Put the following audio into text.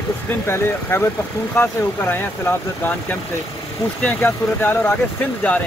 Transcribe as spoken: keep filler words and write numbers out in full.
कुछ दिन पहले खैबर पख्तूनख्वा से होकर आए हैं, सैलाब ज़दगान कैंप से। पूछते हैं क्या सूरत हाल और आगे सिंध जा रहे हैं।